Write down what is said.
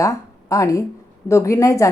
आणि दोघींनाही.